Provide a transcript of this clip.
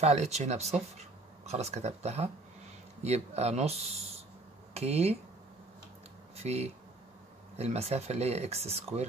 ال h هنا بصفر، خلاص كتبتها، يبقى نص K في المسافة اللي هي x square.